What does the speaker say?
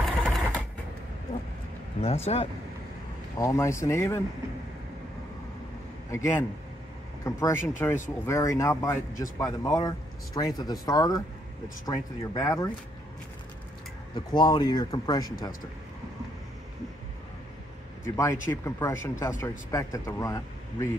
And that's it. All nice and even. Again, compression trace will vary not by just by the motor, strength of the starter, the strength of your battery, the quality of your compression tester. If you buy a cheap compression tester, expect it to read.